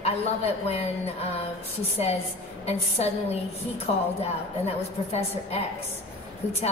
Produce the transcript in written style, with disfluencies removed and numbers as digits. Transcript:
I love it when she says, and suddenly he called out, and that was Professor X, who